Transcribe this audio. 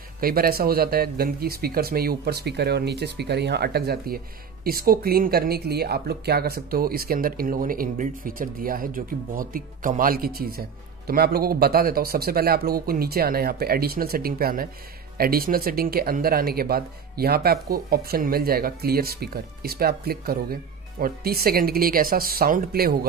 कई बार ऐसा हो जाता है गंदगी स्पीकर्स में, ये ऊपर स्पीकर है और नीचे स्पीकर है, यहाँ अटक जाती है। इसको क्लीन करने के लिए आप लोग क्या कर सकते हो, इसके अंदर इन लोगों ने इनबिल्ट फीचर दिया है जो कि बहुत ही कमाल की चीज़ है। तो मैं आप लोगों को बता देता हूँ। सबसे पहले आप लोगों को नीचे आना है, यहाँ पे एडिशनल सेटिंग पे आना है। एडिशनल सेटिंग के अंदर आने के बाद यहाँ पे आपको ऑप्शन मिल जाएगा क्लियर स्पीकर, इस पर आप क्लिक करोगे और 30 सेकंड के लिए एक ऐसा साउंड प्ले होगा।